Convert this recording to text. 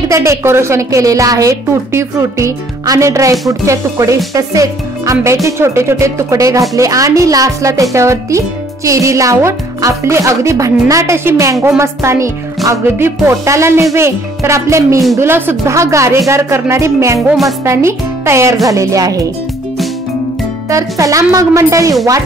एकदा डेकोरेशन केलेलं आहे. टुटी फ्रुटी आणि ड्रायफ्रूटचे तुकडे तसेच आंब्याचे छोटे छोटे तुकडे घातले आणि लास्टला त्याच्यावरती चेरी लावून आपली अगदी भन्नाट अशी मँगो मस्तानी, अगदी पोटाला नव्हे तर आपल्या मेंदूला सुद्धा गारेगार करणारी मँगो मस्तानी तयार झालेली आहे. तर चला मग मंडळी, वाट.